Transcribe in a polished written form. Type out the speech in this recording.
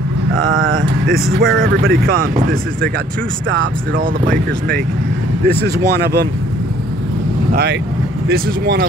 This is where everybody comes. They got two stops that all the bikers make. This is one of them. All right, this is one of